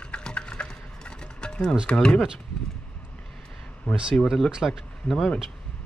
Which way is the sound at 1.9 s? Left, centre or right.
Left.